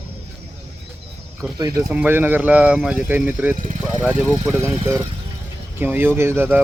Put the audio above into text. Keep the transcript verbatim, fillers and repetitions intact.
करतो. इथं संभाजीनगरला माझे काही मित्र आहेत, राजाभाऊ पडगणकर किंवा योगेश दादा.